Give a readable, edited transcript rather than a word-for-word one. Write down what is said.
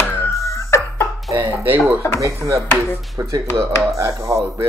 And they were mixing up this particular alcoholic beverage.